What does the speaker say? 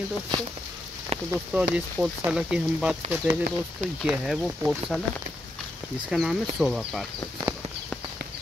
दोस्तों। तो दोस्तों जिस पौधशाला की हम बात कर रहे थे दोस्तों, ये है वो पौधशाला जिसका नाम है शोभा पार्क पौधशाला।